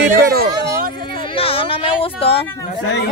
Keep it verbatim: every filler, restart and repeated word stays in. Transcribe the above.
Pero... No, no me gustó.